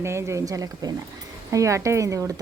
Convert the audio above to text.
నేను చూపించలేకపోయినా. అయ్యో అటే పోయింది ఉడత.